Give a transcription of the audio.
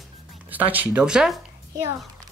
Stačí, dobře? Jo.